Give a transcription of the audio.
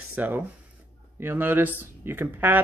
So you'll notice you can pad.